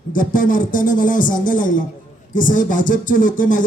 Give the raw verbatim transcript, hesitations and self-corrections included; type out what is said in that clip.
गप्पा मारताना मला सांगायला लागला की साहेब, भाजपचे लोक माझ्या.